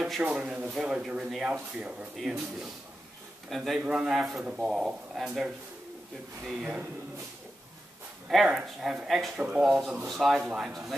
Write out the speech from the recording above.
Children in the village are in the outfield or the infield, and they run after the ball, and there's the parents have extra balls on the sidelines, and they